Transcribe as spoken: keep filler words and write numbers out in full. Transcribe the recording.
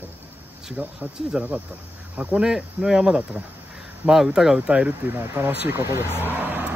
違う、はちいじゃなかったな。箱根の山だったかな。まあ歌が歌えるっていうのは楽しいことです。